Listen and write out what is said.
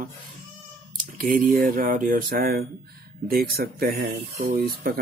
Career और व्यवसाय देख सकते हैं। तो इस प्रकार।